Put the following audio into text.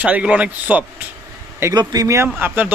শাড়িগুলো অনেক সফট, এগুলো প্রিমিয়াম আপনার।